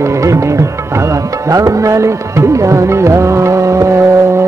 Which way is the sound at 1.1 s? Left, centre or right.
Right.